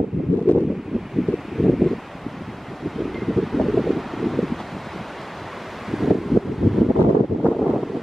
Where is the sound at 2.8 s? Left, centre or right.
Centre.